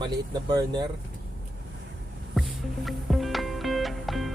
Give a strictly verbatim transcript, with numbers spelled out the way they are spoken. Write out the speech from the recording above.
Maliit na burner.